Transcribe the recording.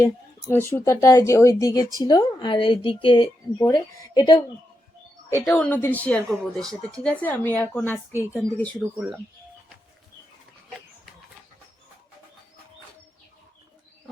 সুতাটা যে ওই দিকে ছিল আর এইদিকে ভরে, এটা এটা অন্যদিন শেয়ার করবো ওদের সাথে, ঠিক আছে? আমি এখন আজকে এইখান থেকে শুরু করলাম।